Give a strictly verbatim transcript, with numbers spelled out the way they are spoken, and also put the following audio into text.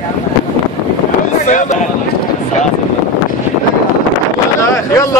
يلا.